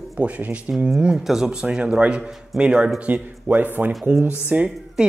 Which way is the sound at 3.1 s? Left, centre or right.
Right.